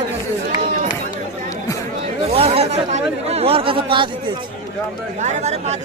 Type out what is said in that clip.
ওর কাছে পা দিতেছি।